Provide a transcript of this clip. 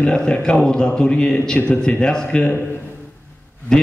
Astea ca o datorie cetățenească de